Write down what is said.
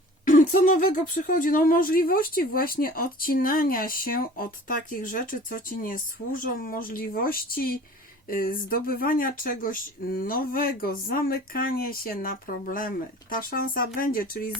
Co nowego przychodzi? No możliwości właśnie odcinania się od takich rzeczy, co ci nie służą, możliwości zdobywania czegoś nowego, zamykanie się na problemy. Ta szansa będzie, czyli